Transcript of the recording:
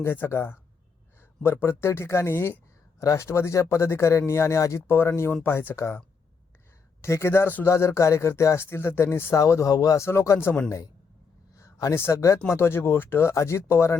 घ्यायचा का? बरं, प्रत्येक ठिकाणी राष्ट्रवादीच्या पदाधिकाऱ्यांनी आणि अजित पवारांनी येऊन पाहायचं का? ठेकेदारसुद्धा जर कार्यकर्ते असतील तर त्यांनी सावध व्हावं असं लोकांचं म्हणणं आहे. आणि सगळ्यात महत्त्वाची गोष्ट, अजित पवारांनी.